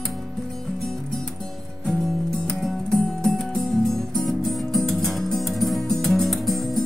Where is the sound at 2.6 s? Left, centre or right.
Centre.